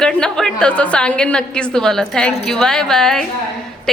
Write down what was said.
कडनं पण तसं सांगेन नक्कीच तुम्हाला. Thank you, bye bye.